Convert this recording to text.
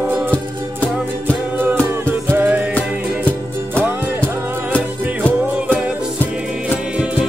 Until the day my eyes behold that city.